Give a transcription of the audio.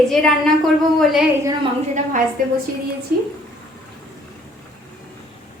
ভেজে রান্না করব বলে এই জন্য মাংসটা ভাজতে বসিয়ে দিয়েছি।